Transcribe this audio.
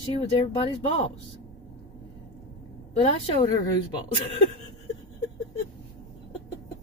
She was everybody's boss. But I showed her who's boss.